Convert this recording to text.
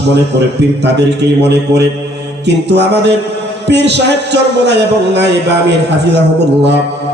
মনে করে, পীর তাদেরকেই মনে করে। কিন্তু আমাদের পীর সাহেব চরমোনাই এবং নায়েব আমির হাফিজাহুল্লাহ।